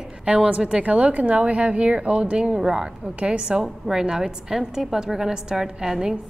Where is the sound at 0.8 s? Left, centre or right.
Right.